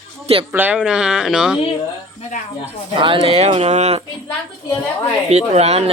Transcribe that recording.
เก็บแล้วนะฮะเนาะ ตายแล้วนะฮะ ปิดร้านก๋วยเตี๋ยวแล้ว ปิดร้าน